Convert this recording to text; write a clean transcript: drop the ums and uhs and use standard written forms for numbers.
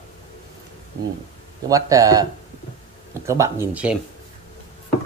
Cái bát các bạn nhìn xem.